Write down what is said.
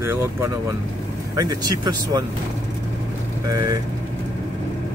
The log burner one. I think the cheapest one.